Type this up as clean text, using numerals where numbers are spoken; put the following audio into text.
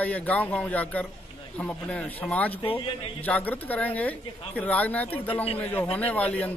ये गांव-गांव जाकर हम अपने समाज को जागृत करेंगे कि राजनीतिक दलों में जो होने वाली।